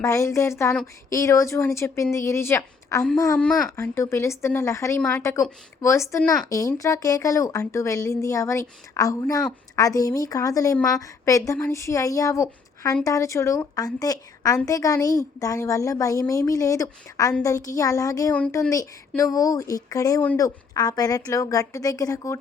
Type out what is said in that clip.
బయలుదేరుతాను ఈరోజు అని చెప్పింది గిరిజ. అమ్మ అమ్మ అంటూ పిలుస్తున్న లహరి మాటకు వస్తున్నా ఏంట్రా కేకలు అంటూ వెళ్ళింది అవని. అవునా, అదేమీ కాదులేమ్మా, పెద్ద మనిషి అయ్యావు అంటారు చూడు, అంతే. అంతేగాని దానివల్ల భయమేమీ లేదు, అందరికీ అలాగే ఉంటుంది. నువ్వు ఇక్కడే ఉండు, ఆ పెరట్లో గట్టు దగ్గర.